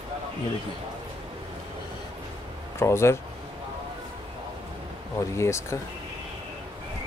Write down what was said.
ये देखिए ट्राउज़र और ये इसका।